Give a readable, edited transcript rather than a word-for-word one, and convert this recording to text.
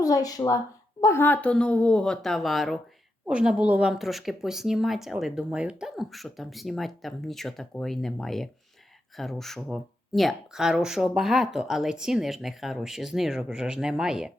Зайшла, багато нового товару. Можна було вам трошки поснімати, але думаю, та ну що там знімати, там нічого такого і немає хорошого. Ні, хорошого багато, але ціни ж не хороші, знижок же ж немає.